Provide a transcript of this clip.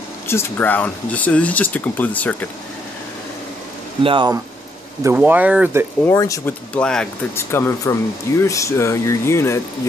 Just ground, just to complete the circuit. Now, the wire, the orange with black that's coming from your unit,